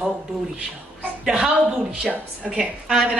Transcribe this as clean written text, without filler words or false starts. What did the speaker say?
Whole booty shows. The whole booty shows. Okay. And